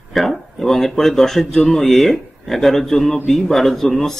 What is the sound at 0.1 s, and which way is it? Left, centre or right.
Speech, centre.